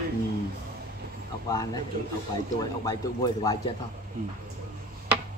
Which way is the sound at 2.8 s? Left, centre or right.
Centre.